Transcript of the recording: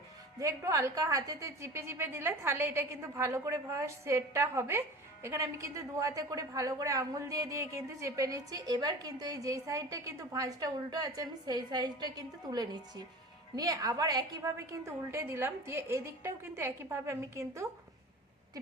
যে একটু হালকা হাতেতে চিপে চিপে দিলে তাহলে এটা কিন্তু ভালো করে সেটটা হবে। এখানে আমি কিন্তু দু হাতে করে ভালো করে আঙুল দিয়ে দিয়ে কিন্তু চেপে নিচ্ছি। এবার কিন্তু এই যেই সাইডটা কিন্তু ভাঁজটা উল্টো আছে আমি সেই সাইডটা কিন্তু তুলে নিচ্ছি, নিয়ে আবার একইভাবে কিন্তু উল্টে দিলাম, দিয়ে এদিকটাও কিন্তু একইভাবে আমি কিন্তু।